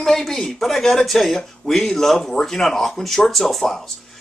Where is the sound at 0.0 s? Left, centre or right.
Centre.